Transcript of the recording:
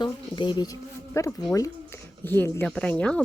9. Перволь, гель для прання.